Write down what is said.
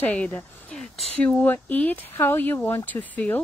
To eat how you want to feel.